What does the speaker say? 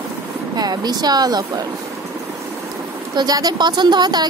হ্যাঁ, বিশাল অফার। তো যাদের পছন্দ হয় তারা।